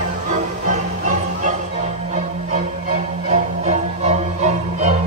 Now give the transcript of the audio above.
(no speech)